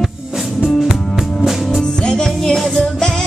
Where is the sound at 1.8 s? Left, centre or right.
Centre.